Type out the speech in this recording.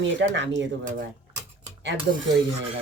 আমি এটা নামিয়ে দেবো এবার, একদম তৈরি হয়ে গেছে।